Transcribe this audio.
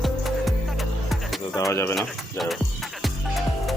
তো দেওয়া যাবে না, যাই হোক।